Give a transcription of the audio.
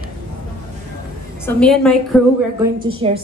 So me and my crew, we're going to share.